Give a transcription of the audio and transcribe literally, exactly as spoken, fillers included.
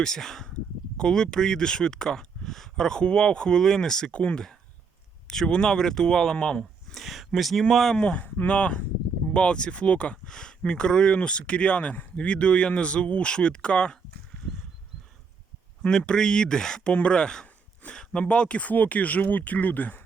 Коли приїде швидка, рахував хвилини, секунди. Чи вона врятувала маму? Ми знімаємо на балці Флока мікрорайону Сокиряни. Відео я назову "Швидка не приїде, помре". На балці Флоки живуть люди.